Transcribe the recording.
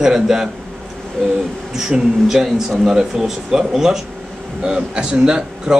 İngiltərədə düşüncə insanları, filosoflar, onlar əslində kral.